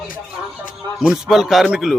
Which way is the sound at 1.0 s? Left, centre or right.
Centre.